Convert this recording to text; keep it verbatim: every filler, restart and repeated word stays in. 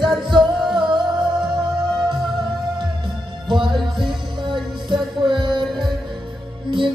Gian dối và anh xin anh sẽ quên anh. Nhưng.